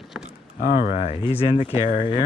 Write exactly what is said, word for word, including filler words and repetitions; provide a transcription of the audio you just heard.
All right, he's in the carrier.